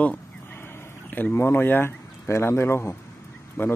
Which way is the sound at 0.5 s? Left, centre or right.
Left.